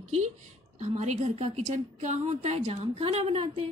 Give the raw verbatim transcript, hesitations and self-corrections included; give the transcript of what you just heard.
कि हमारे घर का किचन कहाँ होता है? जहाँ हम खाना बनाते हैं।